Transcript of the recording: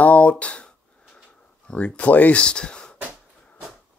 Out, replaced.